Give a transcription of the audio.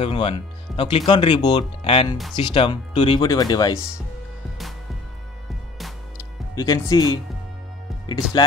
5.1. Now click on reboot and system to reboot your device. You can see it is